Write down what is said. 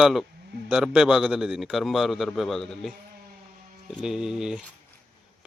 ದರ್ಬೆ ಭಾಗದಲ್ಲಿದ್ದೀನಿ, ಕರಂಬಾರು ದರ್ಬೆ ಭಾಗದಲ್ಲಿ. ಇಲ್ಲಿ.